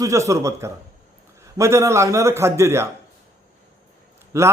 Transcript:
तुझ्या स्वरूपात करा. मग त्यांना लागणारं खाद्य द्या. लहान.